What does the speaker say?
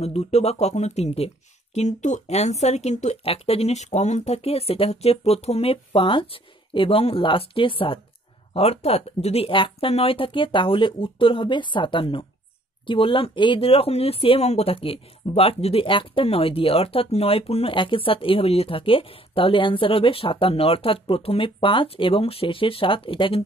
দুটো বা কখনো তিনটে, কিন্তু অ্যান্সার কিন্তু একটা জিনিস কমন থাকে, সেটা হচ্ছে প্রথমে 5 এবং লাস্টে 7। অর্থাৎ যদি একটা 9 থাকে তাহলে উত্তর হবে 57। কি বললাম? এই রকম যদি সেম অঙ্ক থাকে বাট যদি একটা 9 দিয়ে, অর্থাৎ 9.17 এইভাবে যদি থাকে তাহলে অ্যান্সার হবে 57, অর্থাৎ প্রথমে 5 এবং শেষে 7। এটা কিন্তু।